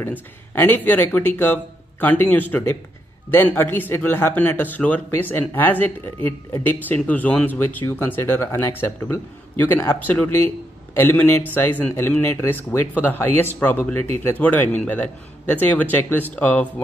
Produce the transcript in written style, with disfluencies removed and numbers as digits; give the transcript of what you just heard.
And if your equity curve continues to dip, then at least it will happen at a slower pace. And as it dips into zones which you consider unacceptable, you can absolutely eliminate size and eliminate risk, wait for the highest probability trades. What do I mean by that? Let's say you have a checklist of